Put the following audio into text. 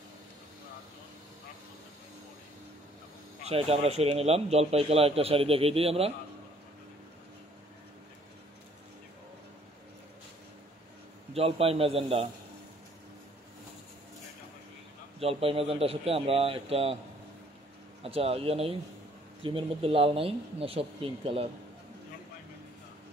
শাড়িটা আমরা সরিয়ে নিলাম। জলপাই কালার একটা শাড়ি দেখিয়ে দিই আমরা। জলপাই ম্যাজেন্ডা, জলপাই ম্যাজেন্ডার সাথে আমরা একটা, আচ্ছা ইয়ে নেই, ক্রিমের মধ্যে লাল নাই না, সব পিঙ্ক কালার।